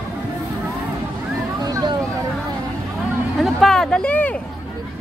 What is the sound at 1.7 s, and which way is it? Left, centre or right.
Vehicle, right.